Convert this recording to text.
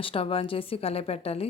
Stove on చేసి కలపెట్టాలి.